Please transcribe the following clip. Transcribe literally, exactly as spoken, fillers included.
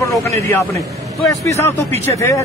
रोकने दिया आपने। तो एस पी साहब तो पीछे थे।